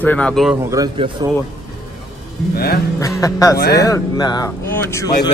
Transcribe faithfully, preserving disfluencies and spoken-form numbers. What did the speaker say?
Treinador, uma grande pessoa. Né? Não é? Não. Mas